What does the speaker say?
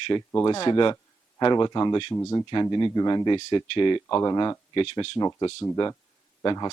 Şey. Dolayısıyla her vatandaşımızın kendini güvende hissedeceği alana geçmesi noktasında ben